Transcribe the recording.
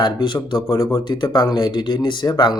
আরবি শব্দ পরবর্তীতে বাংলা এডিটের নিচে বাংলা।